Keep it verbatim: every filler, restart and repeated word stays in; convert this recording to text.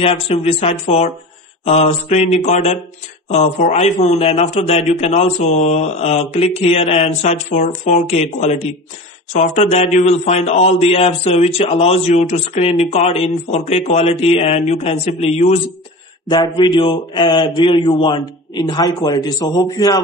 Have to simply search for uh, screen recorder uh, for iPhone, and after that you can also uh, click here and search for four K quality. So after that you will find all the apps uh, which allows you to screen record in four K quality, and you can simply use that video uh, where you want in high quality. So hope you have